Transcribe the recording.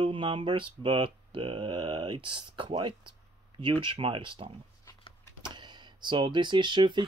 Numbers, but it's quite huge milestone. So this issue.